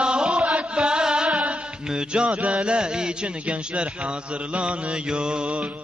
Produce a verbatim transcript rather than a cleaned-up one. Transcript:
Mücadele için gençler hazırlanıyor.